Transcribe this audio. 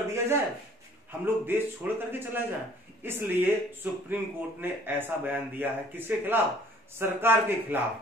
दिया जाए, हम लोग देश छोड़ करके चला जाए। इसलिए सुप्रीम कोर्ट ने ऐसा बयान दिया है, किसके खिलाफ? सरकार के खिलाफ।